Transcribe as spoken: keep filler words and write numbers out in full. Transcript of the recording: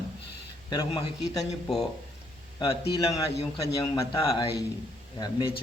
Pero kung makikita niyo po, uh, tila nga yung kanyang mata ay uh, medyo